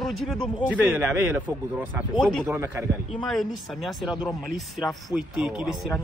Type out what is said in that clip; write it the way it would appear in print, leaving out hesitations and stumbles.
Ji bɛ don mɔgɔw Ji bɛ yɛlɛ, a bɛ yɛlɛ fo goudron sanfɛ, fo goudron bɛ kari kari. I m'a ye, ni samiya sera dɔrɔn, Mali sira foyi tɛ yen k'i bɛ siran.